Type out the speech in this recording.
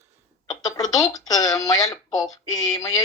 Тобто продукт моя любов і моє.